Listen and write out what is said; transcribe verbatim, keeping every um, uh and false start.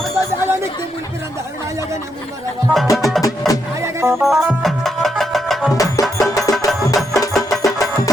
அந்த வேலனுக்கு முன் பிறந்த விநாயகனே முன் வரவா, நாயகனே.